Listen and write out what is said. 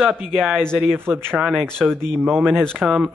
What's up, you guys? Eddie of Fliptroniks. So the moment has come.